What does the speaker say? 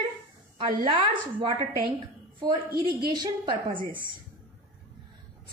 A large water tank for irrigation purposes.